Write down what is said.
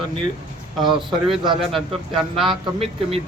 सर्वे झाल्यानंतर त्यांना कमीत कमी.